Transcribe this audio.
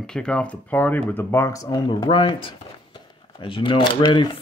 Kick off the party with the box on the right. As you know already,